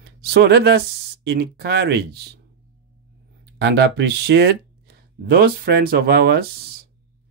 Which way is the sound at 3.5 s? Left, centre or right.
Right.